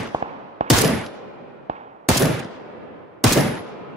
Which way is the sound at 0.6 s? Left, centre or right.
Right.